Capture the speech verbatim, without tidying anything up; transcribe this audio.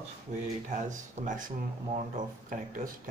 where it has the maximum amount of connectors. It